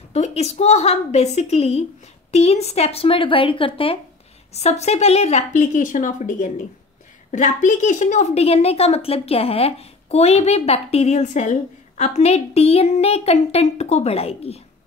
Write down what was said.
तो इसको हम बेसिकली तीन स्टेप्स में डिवाइड करते हैं। सबसे पहले replication of DNA. Replication of DNA का मतलब क्या है? कोई भी बैक्टीरियल सेल अपने डीएनए कंटेंट को बढ़ाएगी।